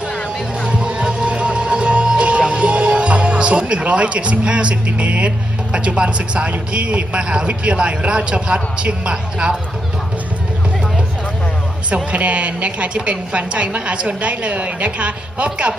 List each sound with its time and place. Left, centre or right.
0.7 s music: right
2.0 s a man's voice: right
11.9 s a woman's voice: right